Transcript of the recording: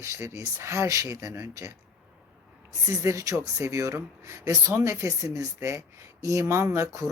Kardeşleriyiz her şeyden önce. Sizleri çok seviyorum ve son nefesimizde imanla.